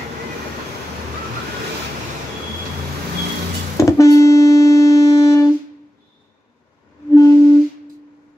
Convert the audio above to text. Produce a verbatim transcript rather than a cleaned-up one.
(no speech)